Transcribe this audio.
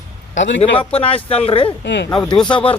ಅದನ್ನ ನಿಮ್ಮಪ್ಪನ ಆಸ್ತಿ ಅಲ್ರಿ, ನಾವು ದಿವಸ.